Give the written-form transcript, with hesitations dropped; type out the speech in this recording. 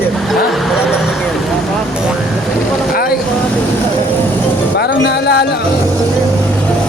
Ha? Ay, parang naalala.